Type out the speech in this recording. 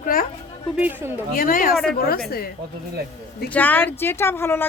খুবই সুন্দর। ইয়ে নাই আছে, বড় আছে। যার যেটা ভালো লাগে।